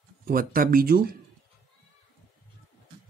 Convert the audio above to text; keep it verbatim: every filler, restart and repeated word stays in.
વત્તા બીજું.